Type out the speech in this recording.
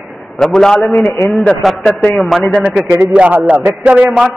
ரப்புல் ஆலமீன் எந்த சட்டத்தையும் மனிதனுக்கு கெடுதியாக அல்லாஹ் வைக்கவே மாட்டான்.